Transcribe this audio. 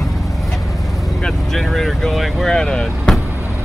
Got the generator going. We're at a